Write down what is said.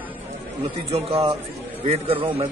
नतीजों का वेट कर रहा हूं मैं।